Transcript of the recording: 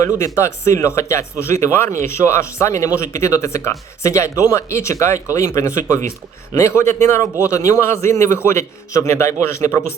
Люди так сильно хочуть служити в армії, що аж самі не можуть піти до ТЦК. Сидять вдома і чекають, коли їм принесуть повістку. Не ходять ні на роботу, ні в магазин не виходять, щоб, не дай Боже ж, не пропустити.